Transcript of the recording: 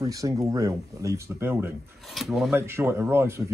Every single reel that leaves the building. You want to make sure it arrives with